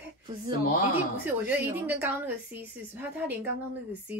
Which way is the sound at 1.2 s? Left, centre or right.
Centre.